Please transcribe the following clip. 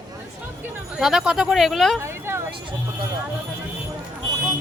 দাদা কত করে এগুলো?